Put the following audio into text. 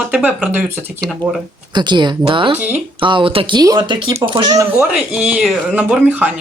АТБ продаються такі набори. Какие? Да? Такі. А, вот такие? Отакі похожі набори і набор механік.